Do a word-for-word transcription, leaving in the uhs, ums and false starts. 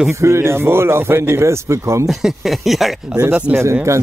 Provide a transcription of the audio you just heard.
Fühl dich wohl, auch wenn die Wespe kommt. Ja, also das lernen wir. Ganz.